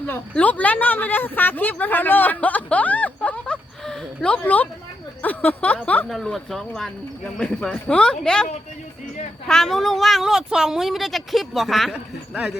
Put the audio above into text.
ลุบแล้วเนาะ ไม่ได้คาคลิปแล้วเธอเลย ลุบลุบ แล้วผมน่ะโหลด 2 วันยังไม่มา ฮะ เดี๋ยว ถามลุงว่างโหลด 2 มื้อยังไม่ได้จะคลิปบ่คะ ได้